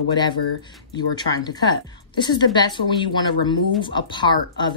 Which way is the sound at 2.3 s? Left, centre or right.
Centre.